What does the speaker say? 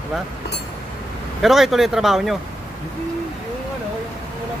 Diba? Pero kayo tuloy ang trabaho nyo. Hindi, yung ano, yung unang.